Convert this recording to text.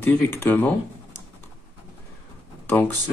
Directement. Donc.